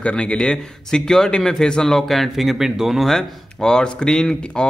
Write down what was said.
करने के लिए। सिक्योरिटी में face unlock and fingerprint दोनों है। और स्क्रीन।